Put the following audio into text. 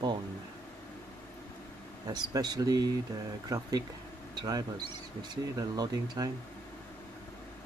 Phone, especially the graphic drivers. You see the loading time.